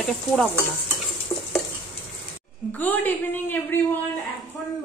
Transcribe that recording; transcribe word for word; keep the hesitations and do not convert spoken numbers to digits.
এটাকে পোড়াবো না। Good evening everyone, এখন।